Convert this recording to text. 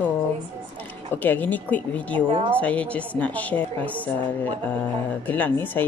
Okey, hari ni quick video. Saya just nak share pasal gelang ni. Saya